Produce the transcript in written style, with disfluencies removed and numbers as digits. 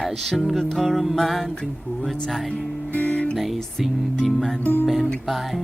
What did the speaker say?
ฉันก็ทรมานถึงหัวใจ ในสิ่งที่มันเป็นไป